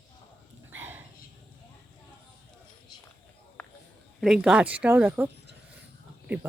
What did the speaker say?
আর এই গাছটাও দেখো।